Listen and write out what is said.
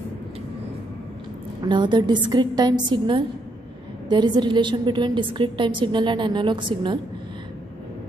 Now the discrete time signal, there is a relation between discrete time signal and analog signal.